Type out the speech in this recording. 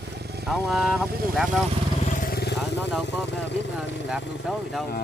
Không biết liên lạc đâu. Nó đâu có biết liên lạc lưu số gì đâu.